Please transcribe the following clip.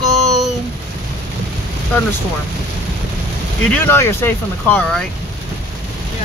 Thunderstorm. You do know you're safe in the car, right? Yeah.